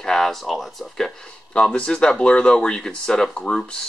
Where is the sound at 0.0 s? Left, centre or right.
Centre.